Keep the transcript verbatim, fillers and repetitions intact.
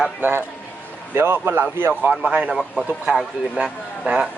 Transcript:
ครับนะฮะ เดี๋ยววันหลังพี่เอาค้อนมาให้นะมามาทุบคางคืนนะนะฮะ